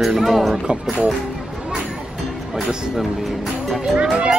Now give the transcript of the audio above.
In a more comfortable, like this is them being actually.